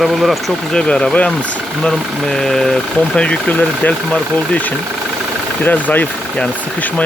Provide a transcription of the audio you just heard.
Araba olarak çok güzel bir araba. Yalnız bunların pompa enjektörleri Delphi marka olduğu için biraz zayıf. Yani sıkışma.